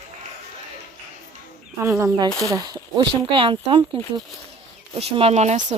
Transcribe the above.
আনলাম বাইর করে। ওই সময়কায় আনতাম, কিন্তু ওই সময় মনে আছে।